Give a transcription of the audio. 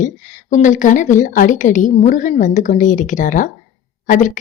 உங்கள் கனவில் அடிக்கடி முருகன் வந்து கொண்டே இருக்கிறாரா? அதற்கு